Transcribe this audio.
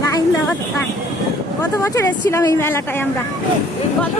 Line দেওয়া দোকান। গত বছর এসেছিলাম এই মেলাটায় আমরা। গত।